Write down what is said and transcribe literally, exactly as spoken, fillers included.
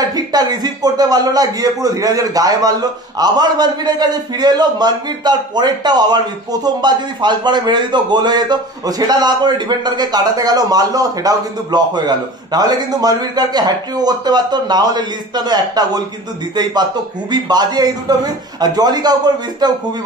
ঠিকঠাক রিসিভ করতে পারলো না, গিয়ে পুরো ধীরাজের গায়ে মারলো। আবার মানবীরের কাছে ফিরে এলো, মানবীর তার পরেরটাও আবার মিস। প্রথমবার যদি ফার্স্ট বারে মেরে দিত গোল হয়ে যেত, ও সেটা না করে ডিফেন্ডারকে কাটাতে গেল, মারলো, সেটাও কিন্তু ব্লক হয়ে গেল। নাহলে কিন্তু মানবীর কারকে হ্যাট্রিকও করতে পারতো, না হলে লিস্টানও একটা গোল কিন্তু দিতেই পারতো। খুবই বাজে এই দুটো মিস, আর জলি কাউকোর মিসটাও খুবই।